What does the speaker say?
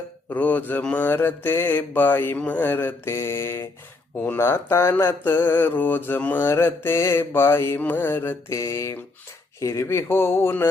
रोज मरते बाई मरते, उन्हातानात रोज मरते बाई मरते, हिरवी होऊन.